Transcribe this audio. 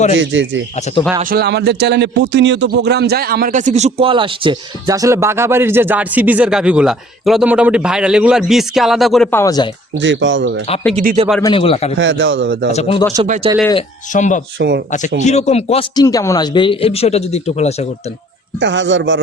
জি জি জি। আচ্ছা, তো ভাই আসলে আমাদের চ্যানেলে প্রতিনিয়ত প্রোগ্রাম যায়, আমার কাছে কিছু কল আসছে যে আসলে বাঘাবাড়ির যে জার্সি বীজের গাভীগুলা, এগুলো তো মোটামুটি ভাইরাল, এগুলার বীজকে আলাদা করে পাওয়া যায়? জি, পাওয়া যাবে। আপনি কি দিতে পারবেন এগুলা? হ্যাঁ, দেওয়া যাবে, দেওয়া যাবে। আচ্ছা, কোনো দর্শক ভাই চাইলে সম্ভব? আচ্ছা, কিরকম কস্টিং কেমন আসবে এই বিষয়টা যদি একটু খোলাসা করতেন। 1000-1200।